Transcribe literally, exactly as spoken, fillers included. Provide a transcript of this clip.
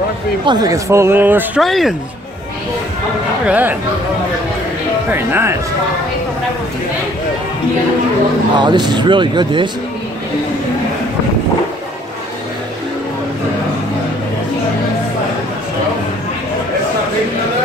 I think it's full of little Australians. Look at that. Very nice. Oh, this is really good, this.